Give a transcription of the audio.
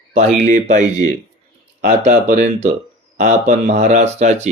पाहिले पाहिजे. आतापर्यंत आपण महाराष्ट्राचे.